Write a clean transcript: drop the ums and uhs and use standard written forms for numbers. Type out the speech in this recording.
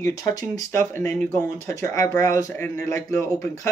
You're touching stuff and then you go and touch your eyebrows and they're like little open cuts.